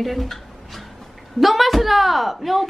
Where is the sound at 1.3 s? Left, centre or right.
Centre.